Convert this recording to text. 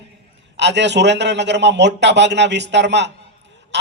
આજે સુરેન્દ્રનગરમાં મોટા ભાગના વિસ્તારમાં.